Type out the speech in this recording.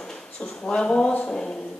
Sus juegos, el